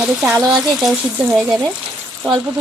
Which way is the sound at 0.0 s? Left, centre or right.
Centre.